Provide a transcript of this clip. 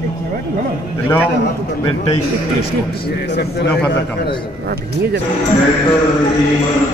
The law will take its course. No further comments.